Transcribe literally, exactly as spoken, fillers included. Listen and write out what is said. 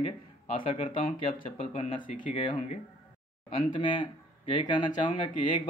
आशा करता हूँ कि आप चप्पल पहनना सीख ही गए होंगे। अंत में यही कहना चाहूँगा कि एक।